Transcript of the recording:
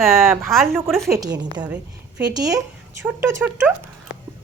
ভালো করে ফেটিয়ে নিতে হবে। ফেটিয়ে ছোট্ট ছোট্ট।